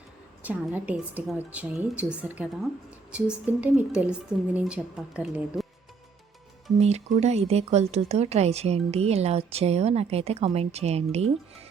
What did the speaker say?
చాలా టేస్టీగా వచ్చాయి. చూసారు కదా, చూస్తుంటే మీకు తెలుస్తుంది, నేను చెప్పక్కర్లేదు. మీరు కూడా ఇదే కొలతలతో ట్రై చేయండి. ఎలా వచ్చాయో నాకైతే కామెంట్ చేయండి.